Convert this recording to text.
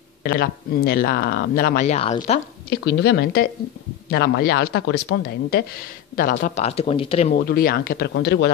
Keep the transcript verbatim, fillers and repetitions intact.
nella, nella, nella maglia alta e quindi ovviamente nella maglia alta corrispondente dall'altra parte, quindi tre moduli anche per quanto riguarda.